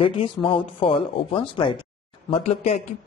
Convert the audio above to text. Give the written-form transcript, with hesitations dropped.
Let his mouth fall open slightly. मतलब क्या है कि?